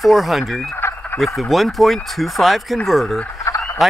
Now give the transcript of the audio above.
400 with the 1.25 converter, I